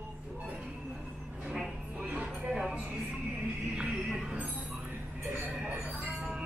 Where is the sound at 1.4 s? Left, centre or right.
Centre.